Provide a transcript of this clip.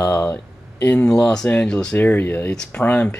In the Los Angeles area, it's prime.